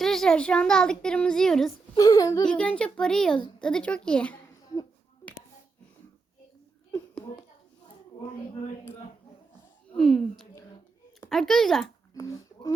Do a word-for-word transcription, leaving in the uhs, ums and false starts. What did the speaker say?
Arkadaşlar şu anda aldıklarımızı yiyoruz. İlk önce parayı yiyoruz. Tadı çok iyi. Hmm. Arkadaşlar.